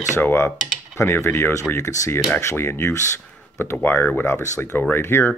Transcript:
So plenty of videos where you could see it actually in use, but the wire would obviously go right here.